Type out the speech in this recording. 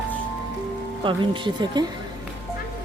Coventry থেকে।